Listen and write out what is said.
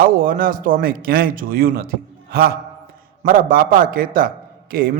આવું અનાજ તો અમે ક્યાંય જોયું નથી. હા, મારા બાપા કહેતા કે.